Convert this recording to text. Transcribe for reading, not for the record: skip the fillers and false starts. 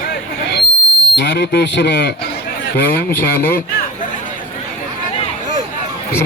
ಮಾರುತೇಶ್ವರ ವ್ಯಾಯಾಮ ಶಾಲೆ.